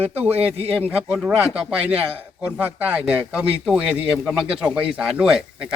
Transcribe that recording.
ตู้ ATM ครับคนสุราษฎร์ต่อไปเนี่ยคนภาคใต้เนี่ยก็มีตู้ ATM กำลังจะส่งไปอีสานด้วยนะครับ